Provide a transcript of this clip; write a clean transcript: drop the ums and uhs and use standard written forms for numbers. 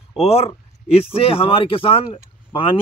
और इससे हमारे किसान पानी।